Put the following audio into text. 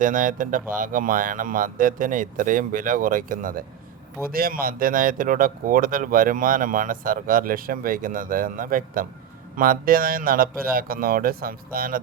മദ്യനയത്തിന്റെ ഭാഗമായാണ് മദ്യത്തിന് ഇത്രയും വില കുറയ്ക്കുന്നത്. പുതിയ മദ്യനയത്തിലൂടെ കൂടുതൽ വരുമാനമാണ് സർക്കാർ ലക്ഷ്യം വയ്ക്കുന്നതെന്ന് വ്യക്തം. മദ്യനയം നടപ്പിലാക്കുന്നതോടെ സംസ്ഥാനത്ത്.